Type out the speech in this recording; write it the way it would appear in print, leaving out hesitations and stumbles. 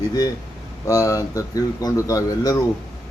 ಇದೆ ಅಂತ ತಿಳ್ಕೊಂಡು ತಾವೆಲ್ಲರೂ.